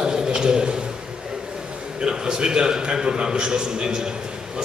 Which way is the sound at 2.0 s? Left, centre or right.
Centre.